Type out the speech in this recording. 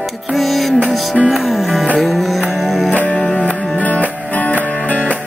Could dream this night away.